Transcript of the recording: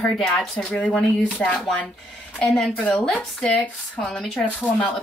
Her dad, so I really want to use that one. And then for the lipsticks, hold on, let me try to pull them out.